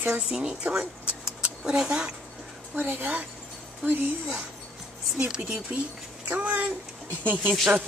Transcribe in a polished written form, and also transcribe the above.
Come see me. Come on. What I got? What I got? What is that? Snoopy Doopy. Come on.